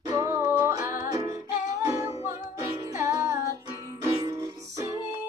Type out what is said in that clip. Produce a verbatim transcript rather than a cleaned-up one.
Ko at ewan natin.